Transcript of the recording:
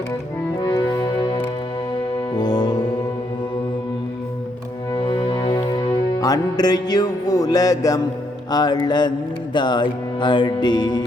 ஓம். அன்று இவ்வுலகம் அளந்தாய் அடி.